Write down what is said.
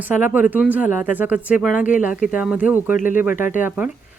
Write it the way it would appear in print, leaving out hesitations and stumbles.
मसाला परतून झाला, त्याचा कच्चेपणा गेला की त्यामध्ये उकडलेले बटाटे आपण